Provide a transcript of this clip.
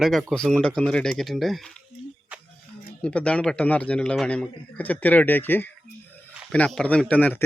ഇവിടെ കക്കൂസും കൊണ്ടൊക്കെ ഒന്ന് റെഡിയാക്കിയിട്ടുണ്ട്. ഇനിയിപ്പോൾ ഇതാണ് പെട്ടെന്ന് അർജന്റുള്ള പണി. നമുക്ക് ഒക്കെ ചെത്തി റെഡിയാക്കി. പിന്നെ അപ്പുറത്ത് മുറ്റം നിരത്തി.